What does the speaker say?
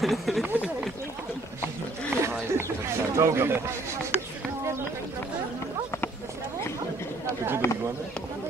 Czołgam. Gdzie do iguany?